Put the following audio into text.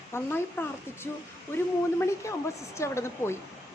നന്നായി പ്രാർത്ഥിച്ചു. ഒരു 3 മണിക്കാകുമ്പോൾ സിസ്റ്റർ അവിടെ നിന്ന് പോയി.